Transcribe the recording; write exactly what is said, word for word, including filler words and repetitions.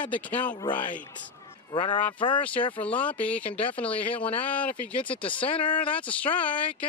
Had the count right. Runner on first here for Lumpy. Can definitely hit one out if he gets it to center. That's a strike.